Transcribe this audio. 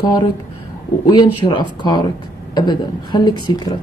أفكارك وينشر أفكارك أبدا، خليك secret.